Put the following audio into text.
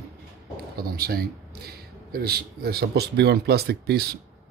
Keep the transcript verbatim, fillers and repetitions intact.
What I'm saying, there is there's supposed to be one plastic piece.